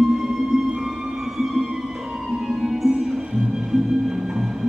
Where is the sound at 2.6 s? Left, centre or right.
Centre.